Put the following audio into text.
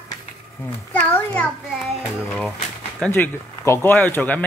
走入嚟。係喎，跟住哥哥喺度做緊咩？